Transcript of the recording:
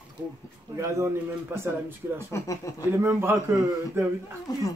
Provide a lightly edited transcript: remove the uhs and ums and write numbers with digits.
Regardez, on est même passé à la musculation. J'ai les mêmes bras que David.